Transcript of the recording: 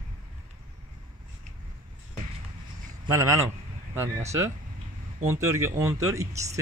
Mana shu 14 ga 14 2.